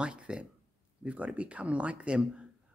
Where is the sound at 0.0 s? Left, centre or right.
Right.